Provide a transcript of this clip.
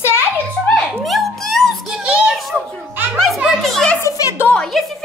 Sério? Deixa eu ver. Meu Deus, que nojo! Mas por que? E esse fedor? E esse